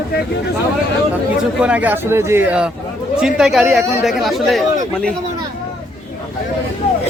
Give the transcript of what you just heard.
কিছুক্ষণ আগে আসলে যে ছিনতাইকারী এখন দেখেন আসলে মানে।